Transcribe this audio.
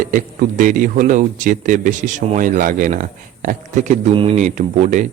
একটু দেরি হলেও যেতে বেশি সময় লাগে না, 1 থেকে 2 মিনিট বোটে।